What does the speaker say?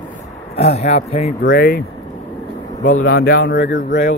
Half paint gray, welded on downrigger rail.